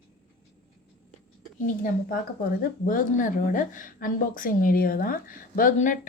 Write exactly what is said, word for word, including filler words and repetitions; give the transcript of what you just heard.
இன்றைக்கி நம்ம பார்க்க போகிறது பர்க்னரோட அன்பாக்சிங் வீடியோ தான். பர்க்னர்.